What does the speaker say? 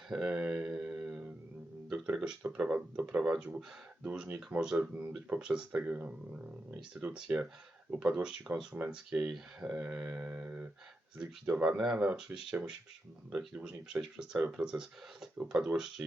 do którego się doprowadził dłużnik, może być poprzez tę instytucję upadłości konsumenckiej zlikwidowany, ale oczywiście musi taki dłużnik przejść przez cały proces upadłości.